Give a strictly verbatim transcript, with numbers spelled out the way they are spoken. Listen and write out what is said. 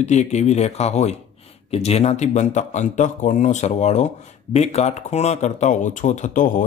એક એવી રેખા હોય કે જેનાથી બનતા અંતઃકોણનો સરવાળો બે કાટખૂણા કરતાં ઓછો થતો હોય.